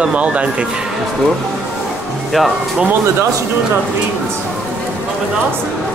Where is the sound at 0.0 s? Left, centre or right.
Right.